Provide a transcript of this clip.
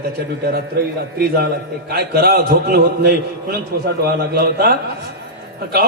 त्याच्या ड्युट्या रात्री रात्री जावं लागते, काय करा, झोपणं होत नाही, म्हणून थोसा डोळा लागला होता. का?